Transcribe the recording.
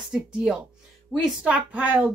Deal. We stockpiled.